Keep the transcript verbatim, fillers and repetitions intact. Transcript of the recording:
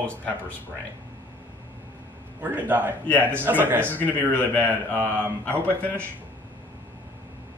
Pepper spray. We're gonna die. That's Yeah, this is gonna, okay. This is gonna be really bad. Um, I hope I finish.